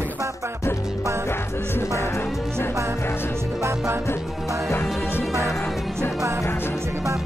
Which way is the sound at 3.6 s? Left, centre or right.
Right.